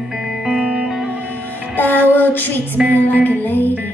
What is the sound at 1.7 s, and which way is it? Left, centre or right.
Child singing, left.